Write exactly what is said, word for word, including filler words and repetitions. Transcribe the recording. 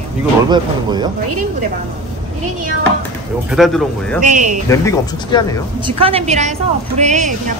이건 얼마에 파는 거예요? 일 인분에 만 원. 일 인이요. 이건 배달 들어온 거예요? 네. 냄비가 엄청 특이하네요. 직화 냄비라 해서 불에 그냥.